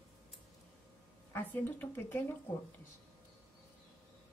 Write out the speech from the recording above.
Haciendo estos pequeños cortes.